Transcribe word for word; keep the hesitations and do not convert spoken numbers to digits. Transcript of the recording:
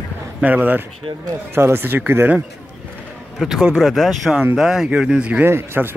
Merhabalar. Sağ olasın, teşekkür ederim. Protokol burada. Şu anda gördüğünüz gibi çalışma.